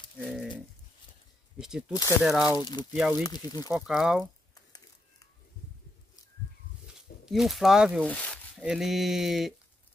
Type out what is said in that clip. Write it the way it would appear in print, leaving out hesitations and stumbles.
Instituto Federal do Piauí, que fica em Cocal. E o Flávio, ele